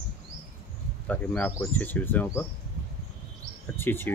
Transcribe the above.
ताकि मैं आपको अच्छे अच्छे विषयों पर अच्छी अच्छी।